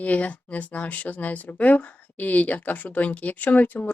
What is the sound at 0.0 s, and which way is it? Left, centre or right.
A woman's voice, left.